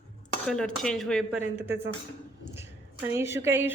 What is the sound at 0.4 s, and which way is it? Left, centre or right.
Speech, centre.